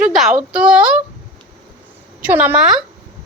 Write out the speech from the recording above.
দাও তো সোনামা।